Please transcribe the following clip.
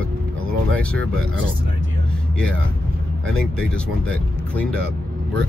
A little nicer, but I don't. Just an idea. Yeah, I think they just want that cleaned up.